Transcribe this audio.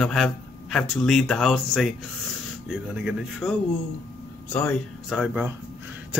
Have to leave the house and say, you're gonna get in trouble. Sorry, sorry, bro.